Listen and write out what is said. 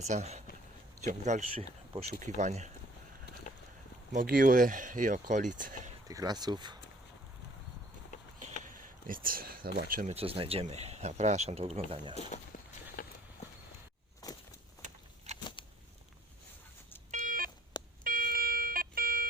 Za ciąg dalszy poszukiwań mogiły i okolic tych lasów. Więc zobaczymy, co znajdziemy. Zapraszam do oglądania.